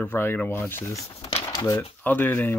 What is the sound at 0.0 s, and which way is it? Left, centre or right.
Speech, left.